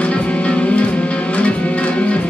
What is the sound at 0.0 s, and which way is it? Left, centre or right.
Music, left.